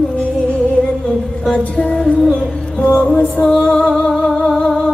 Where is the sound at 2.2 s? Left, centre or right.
Centre.